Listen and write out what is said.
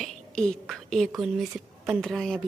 एक एक उनमें से 15 या 20।